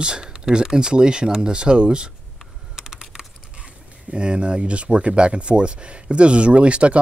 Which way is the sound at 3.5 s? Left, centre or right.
Right.